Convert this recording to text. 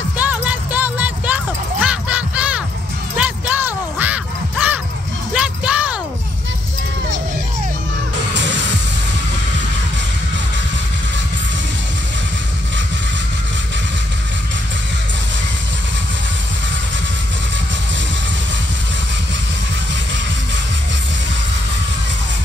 Let's go, let's go, let's go. Ha, ha, ha. Let's go. Ha, ha. Let's go.